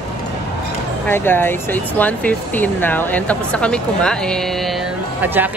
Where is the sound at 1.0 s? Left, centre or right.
Centre.